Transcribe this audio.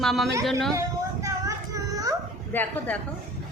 মামামের জন্য। দেখো দেখো।